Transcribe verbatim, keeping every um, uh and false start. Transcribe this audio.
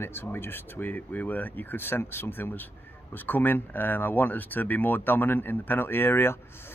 And we just we, we were you could sense something was was coming. Um, I want us to be more dominant in the penalty area.